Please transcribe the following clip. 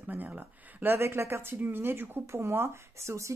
Manière-là. Là, avec la carte illuminée, du coup, pour moi, c'est aussi